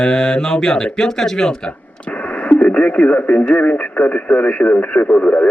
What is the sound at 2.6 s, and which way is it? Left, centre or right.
Speech, left.